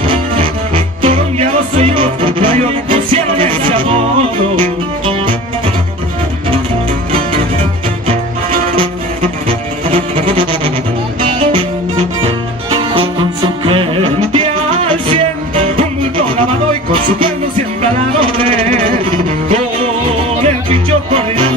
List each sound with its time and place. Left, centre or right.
0.0 s music: right
8.1 s music: right
16.9 s music: right